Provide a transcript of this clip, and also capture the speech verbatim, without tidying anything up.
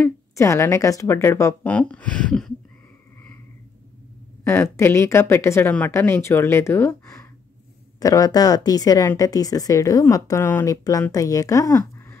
చాలానే కష్టపడ్డాడు పాపం, తెలియక పెట్టేశాడు అనమాట, నేను చూడలేదు. తర్వాత తీసేరా అంటే తీసేసాడు. మొత్తం నిప్పులంతా అయ్యాక.